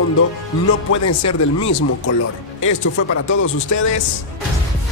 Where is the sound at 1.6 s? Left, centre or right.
Left.